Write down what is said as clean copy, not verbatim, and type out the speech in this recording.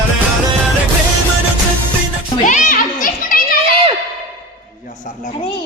అయ్యా సర్లే. అరే.